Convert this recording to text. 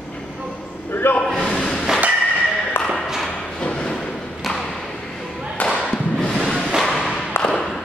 Here we go.